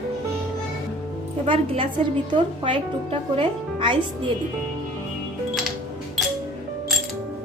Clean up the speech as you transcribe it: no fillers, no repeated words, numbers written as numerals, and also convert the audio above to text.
এবার গ্লাসের ভিতর কয়েক টুকরা করে আইস দিয়ে দিব।